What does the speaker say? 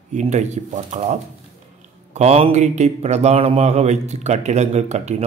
இன்றைக்கு பார்க்கலாம். காங்கிரீட்டை பிரதானமாக வைத்து கட்டிடங்கள் கட்டினால்.